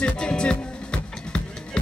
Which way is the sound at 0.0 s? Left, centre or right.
Centre.